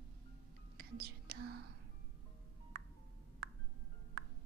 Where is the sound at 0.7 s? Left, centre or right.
Right.